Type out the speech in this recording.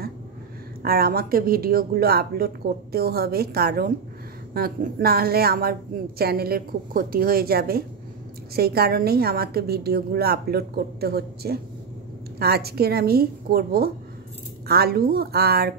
আর আমাকে ভিডিওগুলো আপলোড করতেও হবে, কারণ নাহলে আমার চ্যানেলের খুব ক্ষতি হয়ে যাবে। সেই কারণেই আমাকে ভিডিওগুলো আপলোড করতে হচ্ছে। আজকের আমি করব আলু আর